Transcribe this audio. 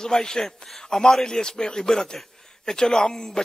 आजमाइशें हमारे लिए इसमें इबरत है कि चलो हम।